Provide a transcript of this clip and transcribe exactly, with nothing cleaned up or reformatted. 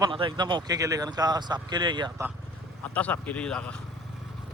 पण आता एकदम ओके केले, कारण का साफ केली आहे आता, आता साफ केली ही जागा.